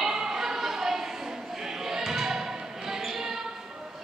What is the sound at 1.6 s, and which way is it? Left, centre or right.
Basketball bounce, centre.